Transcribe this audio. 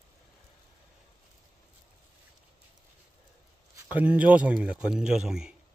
건조송입니다. 건조송이.